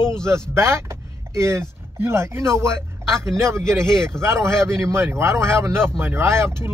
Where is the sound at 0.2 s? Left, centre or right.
Right.